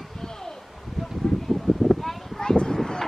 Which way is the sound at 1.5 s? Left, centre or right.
Centre.